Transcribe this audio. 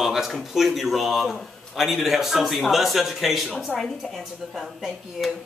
That's completely wrong. I needed to have something less educational. I'm sorry, I need to answer the phone. Thank you.